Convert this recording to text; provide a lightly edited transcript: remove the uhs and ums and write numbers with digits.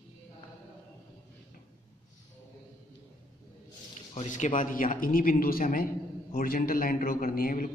और इसके बाद यहाँ इन्हीं बिंदु से हमें horizontal line draw करनी है, बिल्कुल।